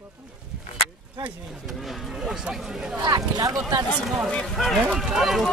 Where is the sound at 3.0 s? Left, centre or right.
Right.